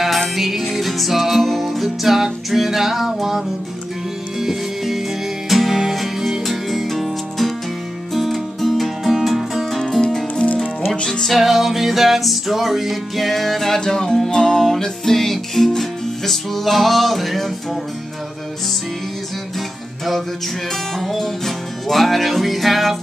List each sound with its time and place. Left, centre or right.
0.4 s music: centre
10.0 s music: centre
11.2 s music: centre
21.0 s music: centre